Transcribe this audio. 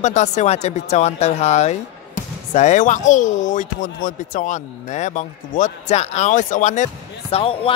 បន្តសេវាចេញពីចនទៅហើយ សេវាអូយធ្ងន់ធ្ងន់ពីចនណែបងវត្តចាក់ឲ្យសវណ្ណិតសវ។